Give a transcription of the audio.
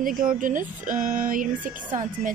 Gördüğünüz 28 cm.